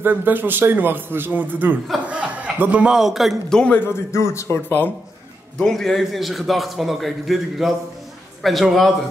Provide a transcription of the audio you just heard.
Ben best wel zenuwachtig dus om het te doen. Dat normaal, kijk, Don weet wat hij doet, soort van. Don die heeft in zijn gedachten van, oké, ik doe dit, ik doe dat. En zo gaat het.